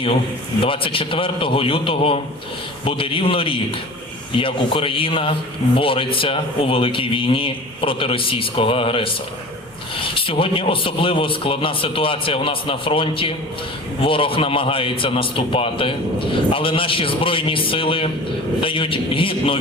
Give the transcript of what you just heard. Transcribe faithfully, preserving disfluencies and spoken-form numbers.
двадцять четвертого лютого буде рівно рік, як Україна бореться у великій війні проти російського агресора. Сьогодні особливо складна ситуація у нас на фронті. Ворог намагається наступати, але наші Збройні сили дають гідну